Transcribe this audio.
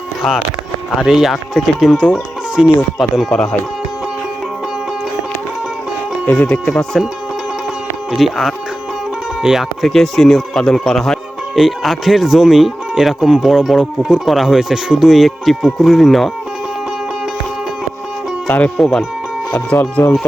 আখ, আর এই আখ থেকে কিন্তু চিনি উৎপাদন করা হয়। এই যে দেখতে পাচ্ছেন এটি আখ, এই আখ থেকে চিনি উৎপাদন করা হয়। এই আখের জমি এরকম বড় বড় পুকুর করা হয়েছে, শুধু একটি পুকুরই নয়, তার প্রমাণ তার জল।